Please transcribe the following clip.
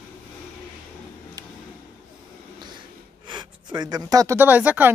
Все, йдемо. Тато, давай, заканчуй.